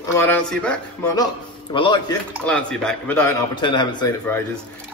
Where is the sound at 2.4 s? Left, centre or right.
Centre.